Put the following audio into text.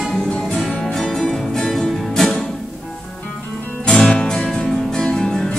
(no speech)